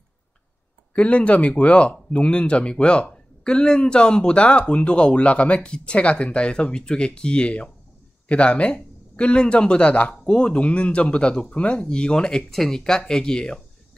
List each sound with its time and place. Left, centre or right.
0.9 s speech: left